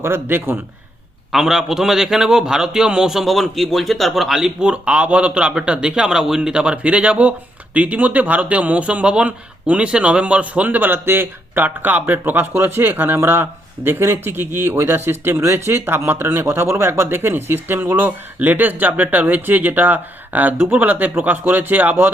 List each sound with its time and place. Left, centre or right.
0.0 s speech: right
1.3 s a man's voice: centre; by 22.1 s right